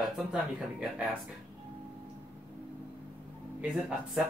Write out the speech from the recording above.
Sometimes you can get asked, is it acceptable?